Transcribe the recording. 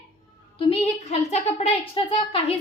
तुम्ही ही खालचा कपडा एक्स्ट्राचा काही.